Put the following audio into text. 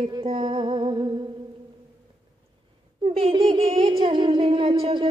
ಬಿದಿಗೆ ಚಂದ್ರನ.